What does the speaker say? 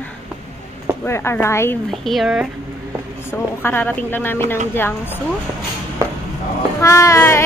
We arrive here. So, kararating lang namin ng Jiangsu. Hi!